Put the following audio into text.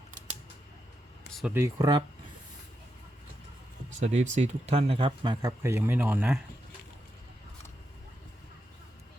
สวัสดีครับ สวัสดี FC ทุกท่านนะครับ มาครับ ใครยังไม่นอนนะ